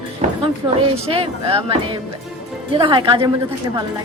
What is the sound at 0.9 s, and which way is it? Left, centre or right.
A woman's voice, right.